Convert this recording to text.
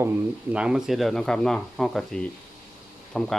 ต้มหนังมันเสร็จแล้วนะครับเนาะ เฮาก็สิทำกา